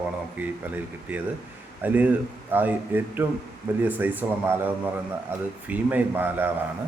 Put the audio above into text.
നമുക്ക് ഈ വലയിൽ കിട്ടിയത്. അതിൽ ആ ഏറ്റവും വലിയ സൈസുള്ള മാലാവെന്ന് പറയുന്നത് അത് ഫീമെയിൽ മാലാവാണ്.